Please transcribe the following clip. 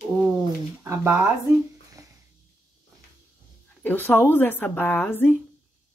A base. Eu só uso essa base.